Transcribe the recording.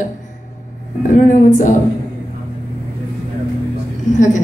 I don't know what's up. Okay.